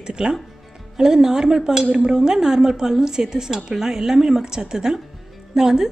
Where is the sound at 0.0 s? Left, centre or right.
Right.